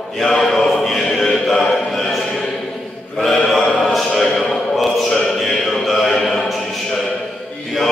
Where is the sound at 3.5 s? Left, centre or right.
Centre.